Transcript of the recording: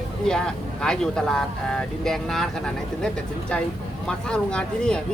พี่ฮะขายอยู่ตลาดดินแดงนานขนาดไหนถึงได้ตัดสินใจมาสร้างโรงงานที่นี่อะพี่?